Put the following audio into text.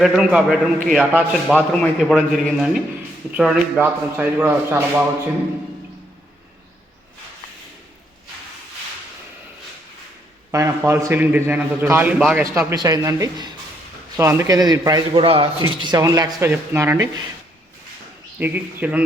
బెడ్రూమ్కి ఆ బెడ్రూమ్కి అటాచ్డ్ బాత్రూమ్ అయితే ఇవ్వడం జరిగిందండి. చూడండి, బాత్రూమ్ సైజ్ కూడా చాలా బాగా వచ్చింది. పైన fall ceiling design అంతా చూడండి. బాగా ఎస్టాబ్లిష్ అయిందండి. సో అందుకనే దీని ప్రైస్ కూడా 67 ల్యాక్స్గా చెప్తున్నారండి. ఇది చిల్డ్రన్.